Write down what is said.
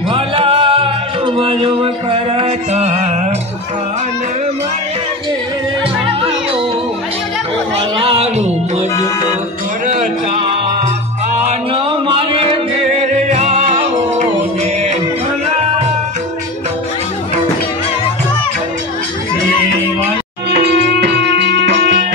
ભલા રૂમ કરતા કાન મારે ઘેર આવો. ભલા રૂમ કરતા કાન મારે ઘેર આવો ને.